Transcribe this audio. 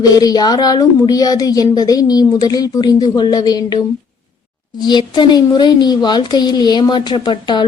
வேறு யாராலும் முடியாது என்பதை நீ முதலில் புரிந்து கொள்ள வேண்டும். எத்தனை முறை நீ வாழ்க்கையில் ஏமாற்றப்பட்டாலும்.